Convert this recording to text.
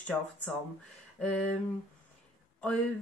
Owcom.